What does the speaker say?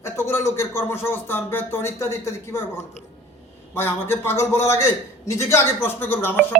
এতগুলো লোকের কর্মসংস্থান, বেতন ইত্যাদি ইত্যাদি কীভাবে বহন করে? ভাই, আমাকে পাগল বলার আগে নিজেকে আগে প্রশ্ন করবেন, আমার।